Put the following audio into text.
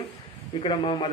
ఇక్కడ మా మదర్.